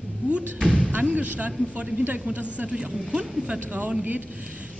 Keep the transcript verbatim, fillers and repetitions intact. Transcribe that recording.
Gut angestanden vor dem Hintergrund, dass es natürlich auch um Kundenvertrauen geht.